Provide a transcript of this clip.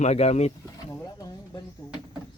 Magamit. Mawala lang yung iba nito.